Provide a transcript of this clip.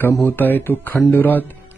कम होता है तो खंडरात।